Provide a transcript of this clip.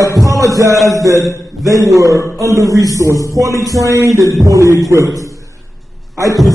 Apologize that they were under-resourced, poorly trained and poorly equipped. I